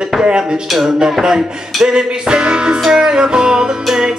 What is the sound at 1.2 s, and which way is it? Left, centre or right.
Music, centre.